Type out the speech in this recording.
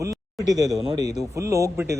Full ಬಿಟ್ಟಿದೆ ಇದು. ನೋಡಿ, ಇದು ಫುಲ್ ಹೋಗ್ಬಿಟ್ಟಿದೆ.